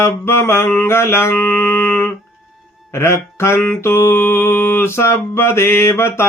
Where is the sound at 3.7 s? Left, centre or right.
Left.